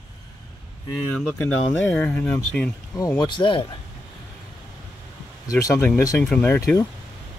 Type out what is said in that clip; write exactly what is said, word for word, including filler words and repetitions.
And I'm looking down there and I'm seeing, oh, what's that? Is there something missing from there too?